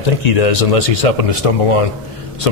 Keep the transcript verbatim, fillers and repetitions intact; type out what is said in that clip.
Think he does, unless he's happened to stumble on some.